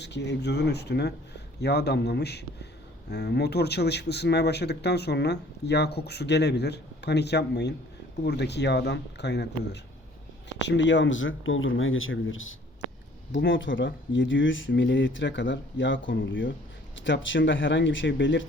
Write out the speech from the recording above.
Ki egzozun üstüne yağ damlamış. Motor çalışıp ısınmaya başladıktan sonra yağ kokusu gelebilir. Panik yapmayın. Bu buradaki yağdan kaynaklıdır. Şimdi yağımızı doldurmaya geçebiliriz. Bu motora 700 mililitre kadar yağ konuluyor. Kitapçığında herhangi bir şey belirt.